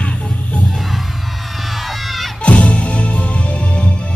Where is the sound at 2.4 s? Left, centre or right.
Left.